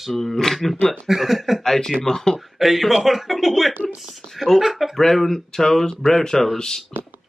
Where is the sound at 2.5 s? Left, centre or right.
Centre.